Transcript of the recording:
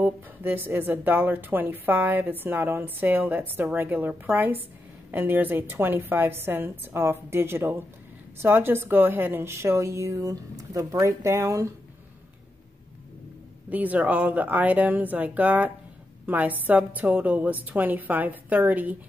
This is $1.25. It's not on sale. That's the regular price. And there's a 25 cents off digital. So I'll just go ahead and show you the breakdown. These are all the items I got. My subtotal was $25.30.